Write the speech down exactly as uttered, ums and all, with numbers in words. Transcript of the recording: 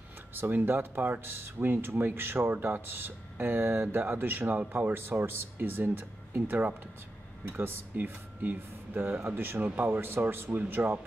So in that part we need to make sure that uh, the additional power source isn't interrupted, because if, if the additional power source will drop.